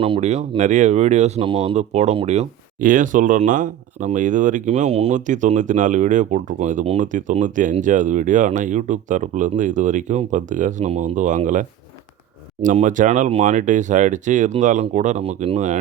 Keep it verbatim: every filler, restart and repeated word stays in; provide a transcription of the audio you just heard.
முடியும், நிறைய வீடியோஸ் நம்ம வந்து போட முடியும். ஏன் சொல்கிறேன்னா, நம்ம இது வரைக்குமே முந்நூற்றி தொண்ணூற்றி நாலு வீடியோ போட்டிருக்கோம். இது முந்நூற்றி தொண்ணூற்றி அஞ்சாவது வீடியோ. ஆனால் யூடியூப் தரப்புலேருந்து இது வரைக்கும் பத்து காசு நம்ம வந்து வாங்கலை. நம்ம சேனல் மானிட்டைஸ் ஆகிடுச்சு. இருந்தாலும் கூட நமக்கு இன்னும்.